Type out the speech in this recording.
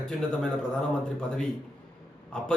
అత్యున్నతమైన ప్రధానమంత్రి పదవి.